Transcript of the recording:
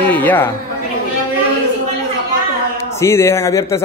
Ya. Sí, dejan abierta esa.